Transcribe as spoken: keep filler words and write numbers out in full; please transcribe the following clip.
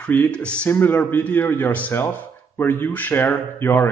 Create a similar video yourself where you share your